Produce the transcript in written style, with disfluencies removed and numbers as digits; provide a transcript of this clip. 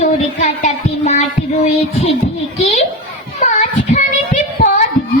কাটাতে মাঠ রয়েছে ঢেকে, মাঝখানেতে পথ।